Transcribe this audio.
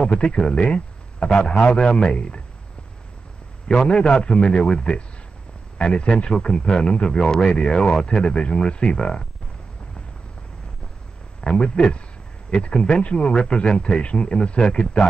More particularly, about how they are made. You're no doubt familiar with this, an essential component of your radio or television receiver. And with this, its conventional representation in a circuit diagram.